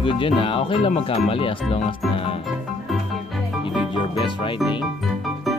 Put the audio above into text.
Good yun ah. Okay lang magkamali as long as na you did your best, right, Dane?